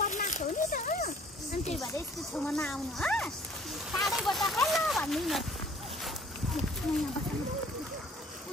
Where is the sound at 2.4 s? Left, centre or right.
Centre.